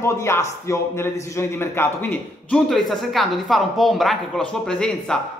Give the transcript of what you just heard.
Po' di astio nelle decisioni di mercato, quindi Giuntoli sta cercando di fare un po' ombra anche con la sua presenza.